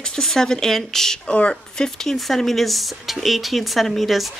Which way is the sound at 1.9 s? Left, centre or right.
Centre.